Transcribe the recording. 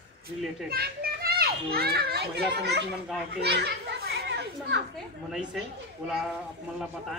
Related जो महिला समिति मन गांव के मनई से ओला आप मन ला बताएं।